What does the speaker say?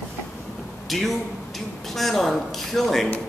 Do you plan on killing